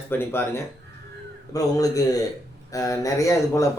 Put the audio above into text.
பண்ணி பாருங்கள். அப்புறம் உங்களுக்கு நிறையா இது போல்.